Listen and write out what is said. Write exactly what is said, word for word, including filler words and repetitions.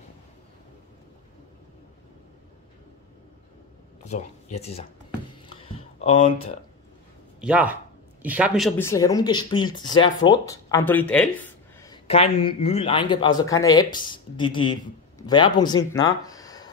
So, jetzt ist er. Und ja, ich habe mich schon ein bisschen herumgespielt, sehr flott, Android elf, kein Müll eingebaut, also keine Apps, die die Werbung sind, na.